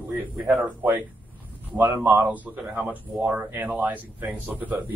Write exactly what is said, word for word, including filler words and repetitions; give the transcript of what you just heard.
We, we had earthquake, running models, looking at how much water, analyzing things, look at the, the